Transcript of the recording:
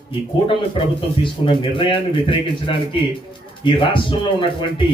ఈ కూటమి ప్రభుత్వం తీసుకున్న నిర్ణయాన్ని వ్యతిరేకించడానికి ఈ రాష్ట్రంలో ఉన్నటువంటి